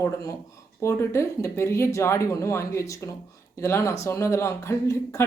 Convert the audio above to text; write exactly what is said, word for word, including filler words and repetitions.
போடணும். போட்டுட்டு இந்த பெரிய ஜாடி ஒன்று வாங்கி வச்சுக்கணும். இதெல்லாம் நான் சொன்னதெல்லாம் கல்.